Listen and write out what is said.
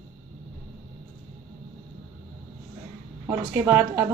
और उसके बाद अब।